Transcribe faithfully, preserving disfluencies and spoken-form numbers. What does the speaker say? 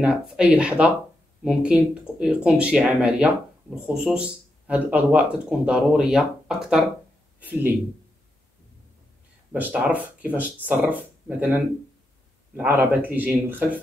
في اي لحظة ممكن يقوم بشي عملية، بالخصوص هاد الأضواء تتكون ضرورية أكثر في الليل باش تعرف كيفاش تصرف مثلا العربات اللي جايين من الخلف.